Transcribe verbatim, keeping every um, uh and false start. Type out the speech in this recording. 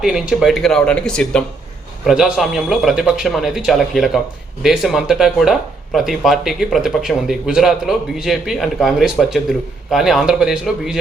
నుంచి బయటికి రావడానికి సిద్ధం. ప్రజాస్వామ్యంలో ప్రతిపక్షం అనేది చాలా కీలకం. దేశమంతటా కూడా ప్రతి పార్టీకి ప్రతిపక్షం ఉంది. గుజరాత్లో బీజేపీ అండ్ కాంగ్రెస్ ప్రత్యర్థులు, కానీ ఆంధ్రప్రదేశ్లో బీజేపీ.